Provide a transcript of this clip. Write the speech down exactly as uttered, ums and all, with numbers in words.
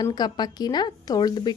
ಒಂದು ಕಪ್ ಅಕ್ಕಿನ ತೊಳೆದ್ಬಿಟ್ಟು.